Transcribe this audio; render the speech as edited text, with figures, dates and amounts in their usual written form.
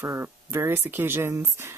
For various occasions.